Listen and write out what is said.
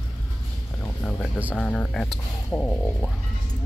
I don't know that designer at all.